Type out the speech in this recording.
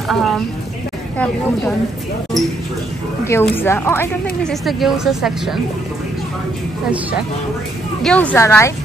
They have udon. Gyoza. Oh, I don't think this is the gyoza section. Let's check. Gyoza, right?